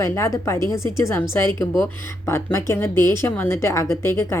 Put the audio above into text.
വല്ലാതെ പരിഹസിച്ച് സംസാരിക്കുമ്പോൾ പത്മയ്ക്ക് അങ്ങ് ദേഷ്യം വന്നിട്ട് അകത്തേക്ക്.